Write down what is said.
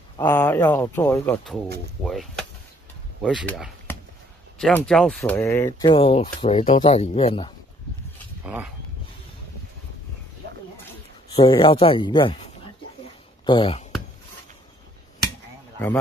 啊，要做一个土围，围起来，这样浇水就水都在里面了，啊，水要在里面，对啊，有没有？